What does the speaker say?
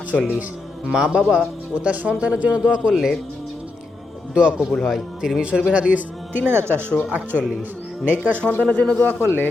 48। মা বাবা ও তার সন্তানের জন্য দোয়া করলে দোয়া কবুল হয়। তিরমিজি শরীফের হাদিস 3448। নেককার সন্তানের জন্য দোয়া করলে।